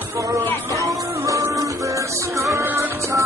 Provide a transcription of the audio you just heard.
For a moment this good.